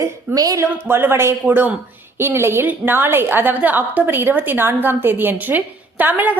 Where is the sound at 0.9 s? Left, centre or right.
Right.